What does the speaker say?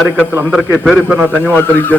కార్యకర్తలందరికీ పేరు పేరున ధన్యవాదాలు తెలియజేస్తున్నాను.